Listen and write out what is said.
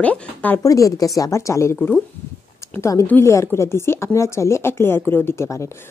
তারপরে দিয়ে দিতেছি আবার চালের গুঁড়ো। তো আমি 2 লেয়ার করে দিছি, আপনারা চাইলে 1 লেয়ার করেও দিতে পারেন।